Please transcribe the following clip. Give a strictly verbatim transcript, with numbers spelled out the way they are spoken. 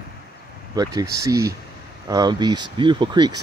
But to see um, these beautiful creeks.